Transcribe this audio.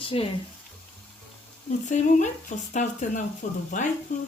Ще у цей момент поставте нам вподобайку.